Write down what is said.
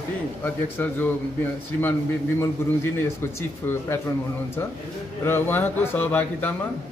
अध्यक्ष जो श्रीमान विमल गुरुङजी नै यसको चिफ प्याट्रन हुनुहुन्छ र उहाँको सहभागितामा।